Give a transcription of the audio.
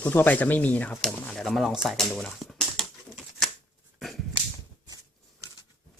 ทั่วๆไปจะไม่มีนะครับผมเดี๋ยวเรามาลองใส่กันดูนะครับ